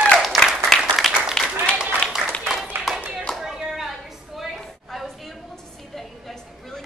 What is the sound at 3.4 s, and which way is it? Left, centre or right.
Clapping, centre.